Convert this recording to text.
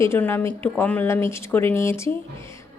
এই জন্য আমি একটু কমলা মিক্সড করে নিয়েছি।